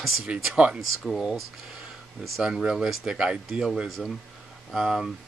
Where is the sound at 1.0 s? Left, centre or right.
Centre.